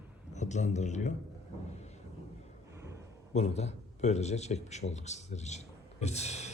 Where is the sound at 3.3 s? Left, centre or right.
Left.